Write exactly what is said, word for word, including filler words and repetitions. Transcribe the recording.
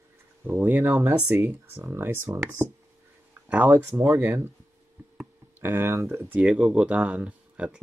Lionel Messi, some nice ones. Alex Morgan and Diego Godin.